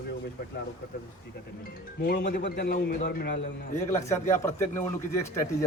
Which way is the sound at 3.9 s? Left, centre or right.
Centre.